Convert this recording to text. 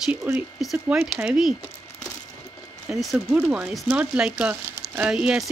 It's a quite heavy and it's a good one. It's not like a ये ऐसे।